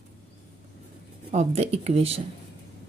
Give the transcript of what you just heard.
Of the equation.